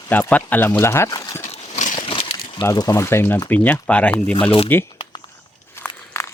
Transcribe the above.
Dapat alam mo lahat bago ka magtanim ng pinya para hindi malugi.